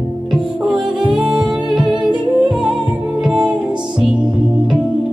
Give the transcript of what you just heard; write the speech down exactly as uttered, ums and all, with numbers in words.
Within the endless sea.